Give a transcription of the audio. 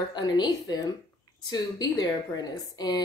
Underneath them to be their apprentice. And